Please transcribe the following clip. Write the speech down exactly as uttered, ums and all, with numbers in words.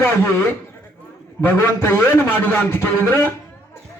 ಹಾಗಾಗಿ ಭಗವಂತ ಏನು ಮಾಡಿದ ಅಂತ ಕೇಳಿದ್ರೆ.